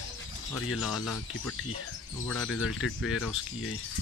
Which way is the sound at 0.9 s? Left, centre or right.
Left.